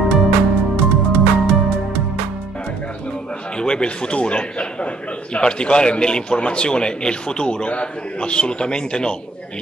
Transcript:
Il web è il futuro? In particolare nell'informazione è il futuro? Assolutamente no.